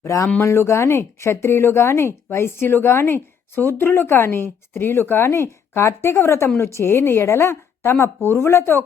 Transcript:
బ్రాహ్మణులు గాని, క్షత్రియులు గాని, వైశ్యులు గాని, శూద్రులు కాని, స్త్రీలు కాని కార్తీక వ్రతమును చేయని ఎడల తమ పూర్వులతో.